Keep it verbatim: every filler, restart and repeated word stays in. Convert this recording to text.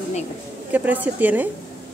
Negro. ¿Qué precio tiene?